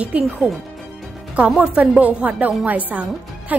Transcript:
Kinh khủng. Có một phân bộ hoạt động ngoài sáng.